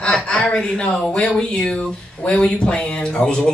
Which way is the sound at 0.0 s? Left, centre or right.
Left.